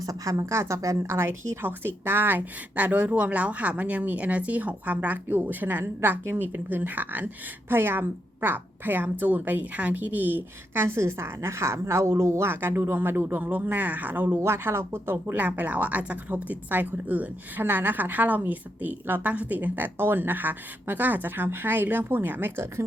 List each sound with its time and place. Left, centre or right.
0.0 s a woman's voice: right